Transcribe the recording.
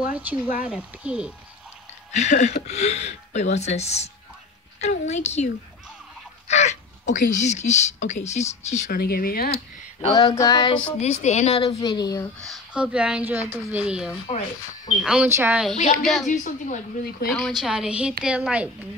Watch you ride a pig. Wait, what's this? I don't like you. Ah! Okay, she's trying to get me. Ah. Well, guys, this is the end of the video. Hope y'all enjoyed the video. All right. Wait. I want y'all to hit I'm gonna do something like really quick. I want y'all to hit that like.